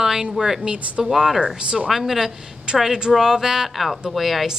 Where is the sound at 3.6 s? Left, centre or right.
Centre.